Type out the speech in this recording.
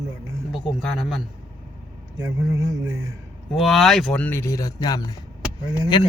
รถนะ บ่คุ้มค่าน้ำมัน ยามฝนตกแน่ ว้าย ฝนดีๆ เด้อยามนี่ ไป เห็น